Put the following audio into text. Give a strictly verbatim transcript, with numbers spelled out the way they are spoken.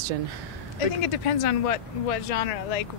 I think it depends on what, what genre. Like.